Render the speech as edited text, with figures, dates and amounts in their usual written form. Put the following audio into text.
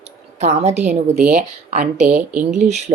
కామధేనువుదే అంటే ఇంగ్లీష్లో.